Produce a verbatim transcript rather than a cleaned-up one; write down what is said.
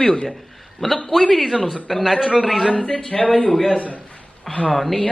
भी हो जाए, मतलब कोई भी रीजन हो सकता है, नेचुरल रीजन। से छह बजे हो गया सर। हाँ नहीं।